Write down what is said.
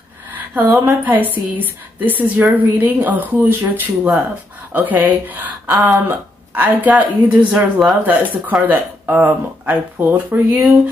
Hello, my Pisces. This is your reading of who is your true love, okay? I got You Deserve Love. That is the card that I pulled for you.